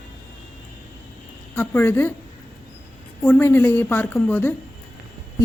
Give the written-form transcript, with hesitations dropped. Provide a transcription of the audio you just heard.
அப்பொழுது உண்மை நிலையை பார்க்கும்போது.